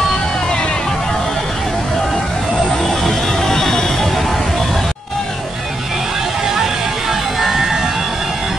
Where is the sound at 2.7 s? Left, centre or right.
Centre.